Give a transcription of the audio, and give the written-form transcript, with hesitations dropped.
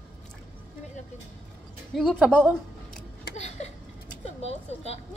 Higop sabaw oh. Sabaw, suka.